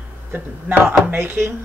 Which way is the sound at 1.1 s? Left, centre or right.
Right.